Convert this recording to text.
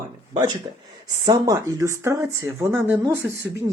Бачите, сама ілюстрація, вона не носить собі.